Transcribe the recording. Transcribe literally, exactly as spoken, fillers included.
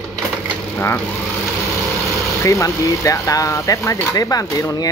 Đó. Khi mà anh chị đã, đã test máy trực tiếp á anh chị, mình nghe.